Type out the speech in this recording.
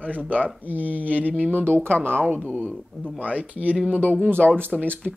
Ajudar. E ele me mandou o canal do Mike e ele me mandou alguns áudios também explicando.